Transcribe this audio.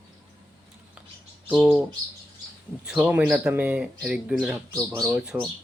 તો 6 મહિના તમે રેગ્યુલર હપ્તો ભરો છો.